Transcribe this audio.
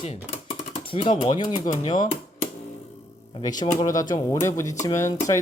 둘 다 원형이거든요. 맥시멈 그러다 좀 오래 부딪히면.